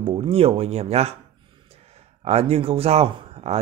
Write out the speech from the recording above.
4 nhiều anh em nhá. Nhưng không sao.